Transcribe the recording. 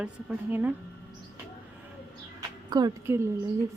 पण हे ना कट केलेलं आहे.